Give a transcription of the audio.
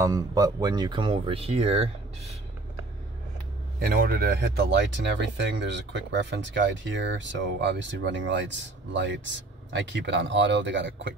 But when you come over here, in order to hit the lights and everything, there's a quick reference guide here. So obviously running lights, lights. I keep it on auto. They got a quick